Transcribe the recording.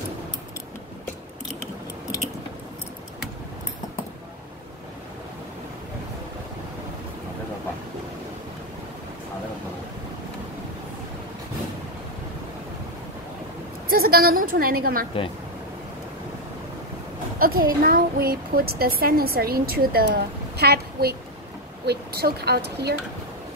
把这个把，把这个出来。这是刚刚弄出来那个吗？对。 Okay, now we put the silencer into the pipe we took out here.